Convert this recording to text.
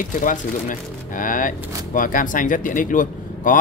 Cho các bác sử dụng này. Đấy, vòi cam xanh rất tiện ích luôn. Có.